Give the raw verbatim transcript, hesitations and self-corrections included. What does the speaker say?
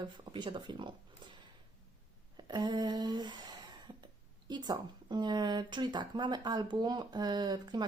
W opisie do filmu. I co? Czyli tak, mamy album w klimacie.